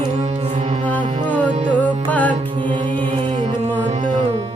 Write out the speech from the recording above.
আহত পাখির মতো।